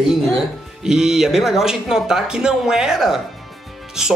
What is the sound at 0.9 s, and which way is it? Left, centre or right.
Speech, centre.